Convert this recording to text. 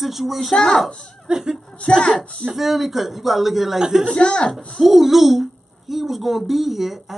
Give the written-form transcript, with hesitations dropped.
Situation up. Chat. You feel me? Cause you gotta look at it like this. Chat. Who knew he was gonna be here?